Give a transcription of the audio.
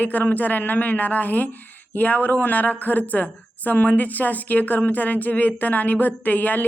कर्मचाऱ्यांना मिळणार आहे. यावर होणारा खर्च, संबंधित शासकीय कर्मचाऱ्यांचे वेतन आणि भत्ते या.